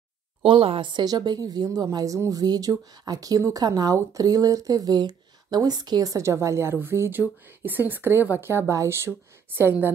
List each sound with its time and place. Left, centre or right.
0.9 s a woman's voice: right
2.4 s speech: right
6.1 s a woman's voice: right